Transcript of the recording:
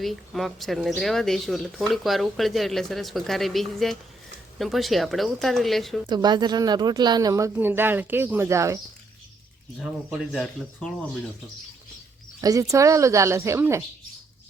માપસરને રહેવા દઈશું એટલે થોડીક વાર ઉકળી જાય એટલે સરસ વઘારે બેસી જાય ને પછી આપણે ઉતારી લઈશું. તો બાજરાના રોટલા અને મગની દાળ કેવી મજા આવે. જામો પડી જાય એટલે છોડવા માંડ્યો તો. હજી છોડેલું ચાલે છે એમને.